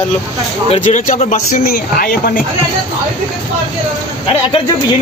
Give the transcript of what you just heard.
ఇక్కడ చూడొచ్చు, ఒక బస్సు ఉంది. చెప్పండి. అరే అక్కడ చెప్పు.